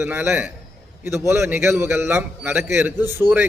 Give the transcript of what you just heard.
இது போல நிகழ்வுகள்லாம் நடக்க இருக்கு. சூறை.